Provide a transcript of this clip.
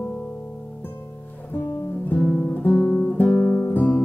(no speech)